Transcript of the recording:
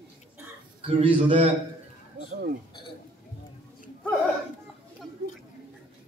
Küri zode.